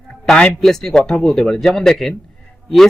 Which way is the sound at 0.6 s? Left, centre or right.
Centre.